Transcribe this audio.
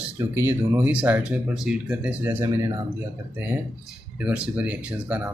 क्योंकि ये दोनों ही साइड्स में प्रोसीड करते हैं, इस वजह से हम इन्हें नाम दिया करते हैं रिवर्सिबल रिएक्शंस का नाम।